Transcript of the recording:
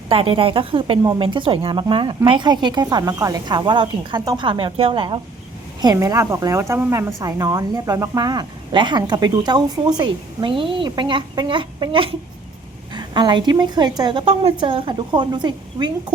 แต่ใดๆก็คือเป็น moment ที่สวยงามมากๆ ไม่เคยคิดเคยฝันมาก่อนเลยค่ะ ว่าเราถึงขั้นต้องพาแมวเที่ยวแล้ว เห็นไหมล่ะบอกแล้วว่าเจ้าแมวมันสายนอนเรียบร้อยมากๆ และหันกลับไปดูเจ้าอูฟูสิ นี่เป็นไง เป็นไง เป็นไง อะไรที่ไม่เคยเจอก็ต้องมาเจอค่ะทุกคนดูสิ วิ่ง